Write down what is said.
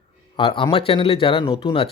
আর আমার চ্যানেলে যারা নতুন আছে।